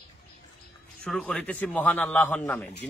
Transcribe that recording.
শুরু করিতেছি মহান আল্লাহর নামে।